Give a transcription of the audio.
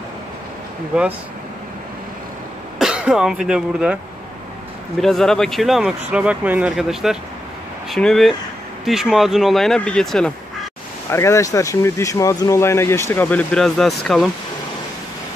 Bir bas. Amfi de burada. Biraz araba kirli ama kusura bakmayın arkadaşlar. Şimdi bir diş macunu olayına bir geçelim. Arkadaşlar şimdi diş macunu olayına geçtik. Ha böyle biraz daha sıkalım.